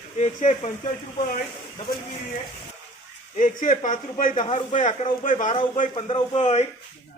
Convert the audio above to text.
145 रुपये, double B. 105 रुपये, 10 रुपये, 11 रुपये, 12 रुपये, 15 रुपये.